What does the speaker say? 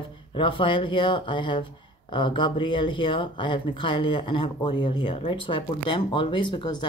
Raphael here, I have Gabriel here, I have Michael here, and I have Oriel here, right? So I put them always because